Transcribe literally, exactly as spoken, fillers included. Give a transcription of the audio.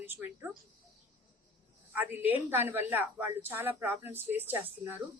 Management అది లేని దానివల్ల వాళ్ళు చాలా ప్రాబ్లమ్స్ ఫేస్ చేస్తున్నారు.